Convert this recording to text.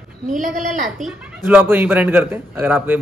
नीला colour लाती। इस vlog को यहीं पर एंड करते हैं। अगर आपको